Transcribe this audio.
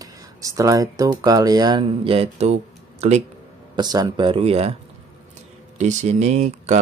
Setelah itu kalian yaitu klik pesan baru ya. Di sini.